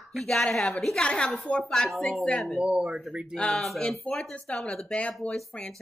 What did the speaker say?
He gotta have it. He gotta have a 4, 5, 6, 7. Lord, to redeem himself. In fourth installment of the Bad Boys franchise.